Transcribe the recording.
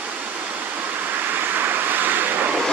(no speech)